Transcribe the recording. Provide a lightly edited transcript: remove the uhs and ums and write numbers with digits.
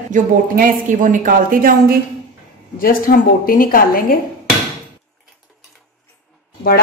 जो बोटियां इसकी वो निकालती जाऊंगी। जस्ट हम बोटी निकाल लेंगे। बड़ा।